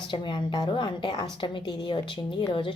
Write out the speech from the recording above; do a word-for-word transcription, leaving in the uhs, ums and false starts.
అష్టమి అంటారు. అంటే అష్టమి తిథి వచ్చింది ఈరోజు.